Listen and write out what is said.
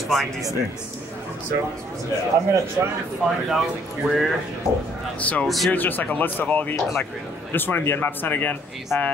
Find these things. So I'm gonna try to find out where. So here's just like a list of all the, like, just running the nmap scan again.